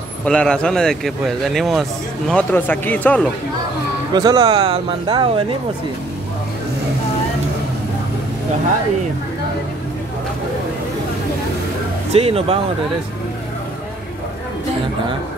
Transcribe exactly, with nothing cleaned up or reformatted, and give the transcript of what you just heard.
Por las razones de que pues venimos nosotros aquí solo. Pues solo al mandado venimos y... Ajá, y... Sí, nos vamos de regreso. Ajá.